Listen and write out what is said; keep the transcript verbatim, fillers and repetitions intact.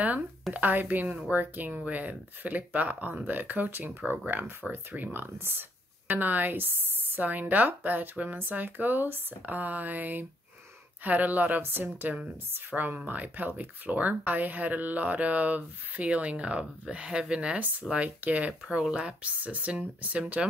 And I've been working with Filippa on the coaching program for three months. When I signed up at Womencycles, I had a lot of symptoms from my pelvic floor. I had a lot of feeling of heaviness, like a prolapse symptom.